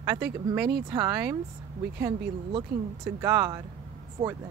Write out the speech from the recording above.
I think many times we can be looking to God for the